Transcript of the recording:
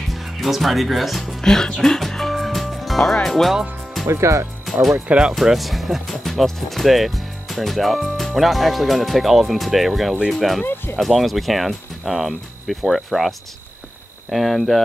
Little smarty dress. All right, well, we've got our work cut out for us most of today, turns out. We're not actually going to pick all of them today. We're going to leave them as long as we can before it frosts. And